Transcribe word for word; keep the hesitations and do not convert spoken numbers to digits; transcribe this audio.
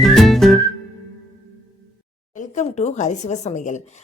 Welcome to Harisiva சமையல்.